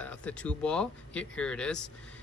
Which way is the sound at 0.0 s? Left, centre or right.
Centre.